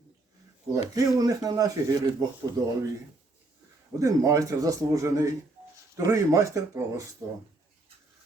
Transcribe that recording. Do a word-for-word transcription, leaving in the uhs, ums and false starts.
Кулаки у них на наші гирі двохпудові. Один майстер заслужений, другий майстер просто.